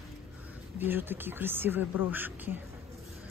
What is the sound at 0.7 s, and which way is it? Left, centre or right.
Speech, centre.